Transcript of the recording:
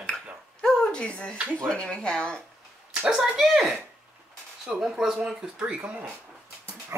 No. Oh, Jesus. You can't even count. Yes, I can. So 1 + 1 equals 3. Come on.